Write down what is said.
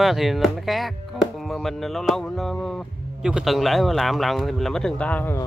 Thì nó khác, còn mà mình lâu lâu nó chứ cái tuần lễ mà làm lần thì mình làm ít hơn người ta.